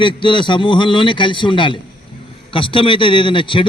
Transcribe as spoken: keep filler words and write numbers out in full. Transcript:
వ్యక్తుల సమూహంలోనే కలిసి ఉండాలి. కష్టమైతే ఏదైనా చెడు.